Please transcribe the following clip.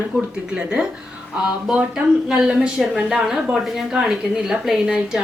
കൊടുത്തിട്ടുള്ളത്. ബോട്ടം നല്ല മെഷർമെന്റ് ആണ്. ബോട്ടം ഞാൻ കാണിക്കുന്നില്ല, പ്ലെയിൻ ആയിട്ടാണ്.